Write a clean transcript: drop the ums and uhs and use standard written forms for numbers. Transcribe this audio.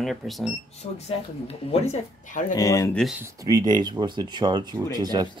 100%. So exactly, what is that? How does that And this is 3 days worth of charge, which is at